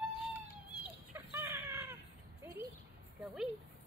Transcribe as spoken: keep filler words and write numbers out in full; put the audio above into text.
Ready? Go away.